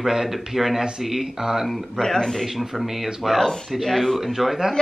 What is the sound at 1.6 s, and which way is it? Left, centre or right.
Speech, centre.